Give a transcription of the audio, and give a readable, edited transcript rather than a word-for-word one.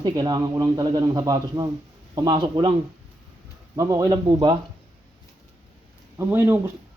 Kasi kailangan ko lang talaga ng sapatos, ma'am. Pumasok ko lang. Ma'am, okay lang po ba? Ma'am, ayun, oh, gusto.